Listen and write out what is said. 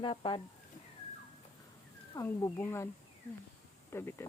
Lapad ang bubungan. Yan. Tabi-tabi.